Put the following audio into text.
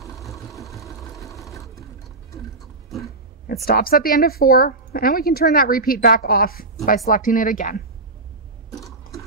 It stops at the end of 4, and we can turn that repeat back off by selecting it again.